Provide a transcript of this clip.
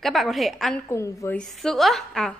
Các bạn có thể ăn cùng với sữa.